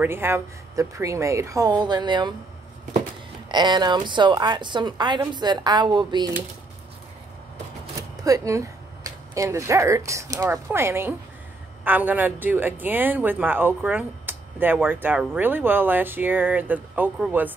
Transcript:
Already have the pre-made hole in them. And some items that I will be putting in the dirt or planting, I'm gonna do again with my okra that worked out really well last year. The okra was